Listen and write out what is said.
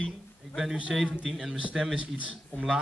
Ik ben nu 17 en mijn stem is iets omlaag.